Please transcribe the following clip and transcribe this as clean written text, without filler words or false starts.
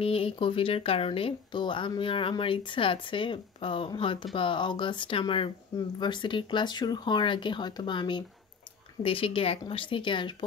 এই কোভিডের কারণে। তো আমার ইচ্ছা আছে হয়তোবা অগাস্টে আমার ভার্সিটির ক্লাস শুরু হওয়ার আগে হয়তোবা আমি দেশে গিয়ে এক মাস থেকে আসবো।